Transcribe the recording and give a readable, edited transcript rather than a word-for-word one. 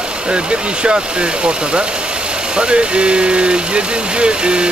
Bir inşaat ortada. Tabii 7.